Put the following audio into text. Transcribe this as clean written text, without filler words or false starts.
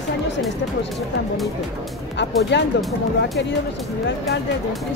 Años en este proceso tan bonito, apoyando, como lo ha querido nuestro señor alcalde desde un